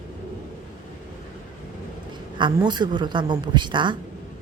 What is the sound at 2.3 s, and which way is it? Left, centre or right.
A woman's voice, centre.